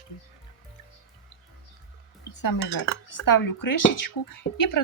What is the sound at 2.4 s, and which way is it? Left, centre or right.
Speech, left.